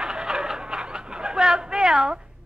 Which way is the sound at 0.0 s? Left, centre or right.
Centre.